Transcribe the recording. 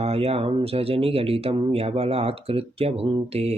ఛాయాం సజనిగళితం యబలాత్కృత్య భుంక్తే.